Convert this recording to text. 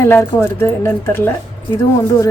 எல்லாருக்கும் வருது, என்னன்னு தெரில. இதுவும் வந்து ஒரு